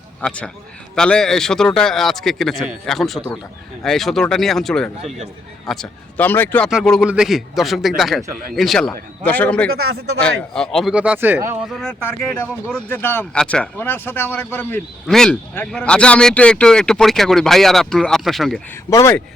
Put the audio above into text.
আচ্ছা, তাহলে এই 17টা আজকে কিনেছেন? হ্যাঁ, এখন 17টা, এই 17টা নিয়ে এখন চলে যাবেন? চলে যাবো। আচ্ছা, তো আমরা একটু আপনার গরুগুলো দেখি, দর্শকদের দেখাই। ইনশাল্লাহ, ইনশাল্লাহ। দর্শক, আমরা অভিজ্ঞতা আছে তো ভাই? অভিজ্ঞতা আছে। হ্যাঁ, ওজনের টার্গেট এবং গরুর যে দাম, ওনার সাথে আমার একবার মিল। মিল। একবারে। আচ্ছা, আমি একটু একটু একটু পরীক্ষা করি ভাই আর আপনার সঙ্গে। বড় ভাই।